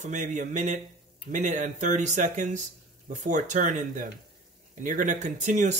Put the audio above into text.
For maybe a minute, minute and 30 seconds before turning them. And you're going to continue.